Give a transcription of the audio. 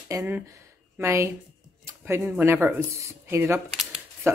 in my pudding whenever it was heated up. So